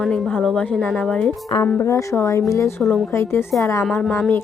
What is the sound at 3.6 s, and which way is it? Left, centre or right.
Speech, left.